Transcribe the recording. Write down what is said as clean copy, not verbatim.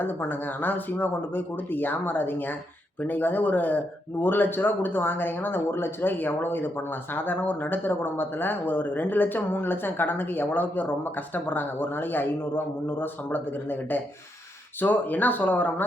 பண்ணுங்கள். அனாவசியமாக கொண்டு போய் கொடுத்து ஏமாறாதீங்க. இப்போ இன்றைக்கி வந்து ஒரு 1 லட்ச ரூபா கொடுத்து வாங்குறீங்கன்னா அந்த 1 லட்ச ரூபாய்க்கு எவ்வளோ இது பண்ணலாம். சாதாரண ஒரு நடுத்தர குடும்பத்தில் ஒரு 2 லட்சம் 3 லட்சம் கடனுக்கு எவ்வளோ பேர் ரொம்ப கஷ்டப்படுறாங்க. ஒரு நாளைக்கு 500 ரூவா 300 ரூவா சம்பளத்துக்கு இருந்துக்கிட்டு. ஸோ என்ன சொல்ல வரோம்னா,